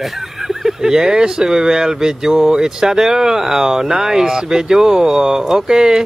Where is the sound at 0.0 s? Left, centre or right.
Centre.